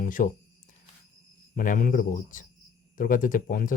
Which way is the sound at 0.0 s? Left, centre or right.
Left.